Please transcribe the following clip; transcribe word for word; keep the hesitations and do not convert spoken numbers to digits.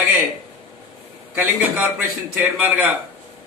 అలాగే Kalinga corporation chairman గా.